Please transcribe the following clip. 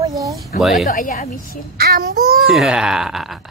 Boleh. Ambu atau ayah abisin. Ambu.